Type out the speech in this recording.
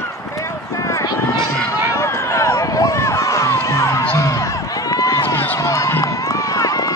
Inside.